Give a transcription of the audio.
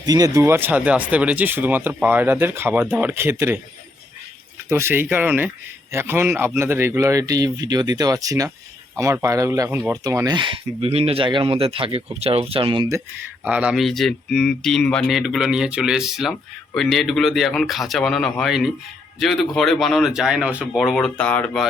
দিনে দুবার ছাদে আসতে পেরেছি শুধুমাত্র পায়রাদের খাবার দেওয়ার ক্ষেত্রে। তো সেই কারণে এখন আপনাদের রেগুলারিটি ভিডিও দিতে পারছি না। আমার পায়রাগুলো এখন বর্তমানে বিভিন্ন জায়গার মধ্যে থাকে, খোপচার ওপচার মধ্যে। আর আমি যে টিন বা নেটগুলো নিয়ে চলে এসেছিলাম, ওই নেটগুলো দিয়ে এখন খাঁচা বানানো হয়নি, যেহেতু ঘরে বানানো যায় না ওসব বড় বড় তার বা।